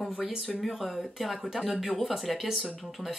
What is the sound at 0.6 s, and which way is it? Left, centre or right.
Speech, centre.